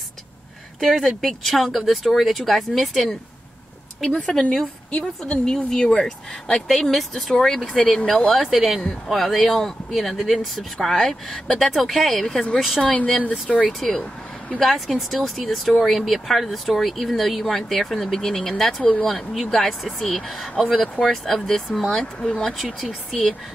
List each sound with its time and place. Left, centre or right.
0.7 s speech: centre
4.0 s speech: centre
12.9 s speech: left
13.7 s speech: centre
22.0 s speech: centre
22.5 s speech: centre